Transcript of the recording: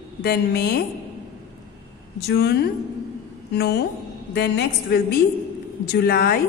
Then May, June, no, then next will be July.